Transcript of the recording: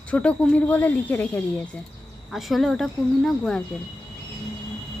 ছোট কুমির বলে লিখে রেখে দিয়েছে, আসলে ওটা কুমির না, গোয়ারকেল।